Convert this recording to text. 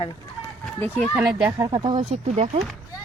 দেখি এখানে দেখার কথা বলছি, একটু দেখাই।